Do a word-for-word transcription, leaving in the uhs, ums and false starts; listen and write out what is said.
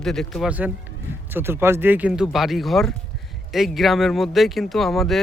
দেখতে পাচ্ছেন চতুর্পাশ দিয়েই কিন্তু বাড়িঘর। এই গ্রামের মধ্যেই কিন্তু আমাদের।